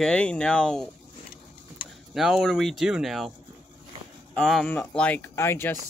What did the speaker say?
Okay, now what do we do now? Like I just